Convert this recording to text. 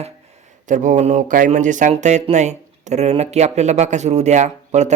तर भावांनो, काय म्हणजे सांगता येत नाही. तर नक्की आपल्याला बकासूर उद्या पळता.